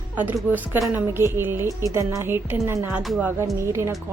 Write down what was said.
ಅದ್ರಗೋಸ್ಕರ ನಮಗೆ ಇಲ್ಲಿ ಇದನ್ನು ಹಿಟ್ಟನ್ನು ನಾದುವಾಗ ನೀರಿನ.